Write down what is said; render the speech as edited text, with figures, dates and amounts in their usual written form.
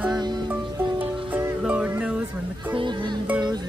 Lord knows when the cold wind blows.